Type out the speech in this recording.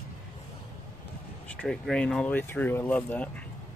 Straight grain all the way through. I love that.